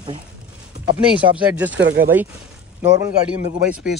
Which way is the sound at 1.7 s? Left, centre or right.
Right.